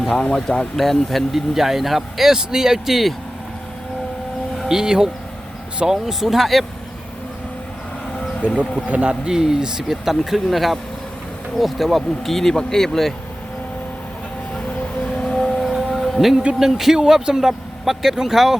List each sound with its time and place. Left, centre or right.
0.2 s speech: centre
4.7 s speech: centre
8.2 s a sound: left
8.9 s speech: right
9.2 s speech: centre
15.2 s vehicle: centre
15.6 s music: centre
16.6 s speech: centre